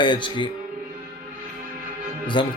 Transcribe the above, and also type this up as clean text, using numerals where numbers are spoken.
Bajeczki.